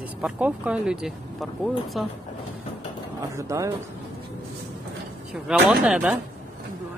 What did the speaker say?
Здесь парковка, люди паркуются, ожидают. Что, голодная, да? Да.